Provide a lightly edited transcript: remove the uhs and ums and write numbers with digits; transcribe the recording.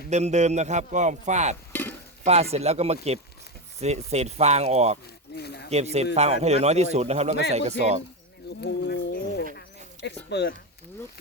เดิมๆนะครับ ก็ฟาด ฟาดเสร็จแล้วก็มาเก็บเศษฟางออก เก็บเศษฟางออกให้เหลือน้อยที่สุดนะครับ แล้วก็ใส่กระสอบ โอ้โห expert.